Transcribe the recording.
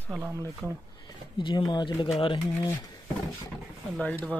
अस्सलाम वालेकुम जी, हम आज लगा रहे हैं लाइट।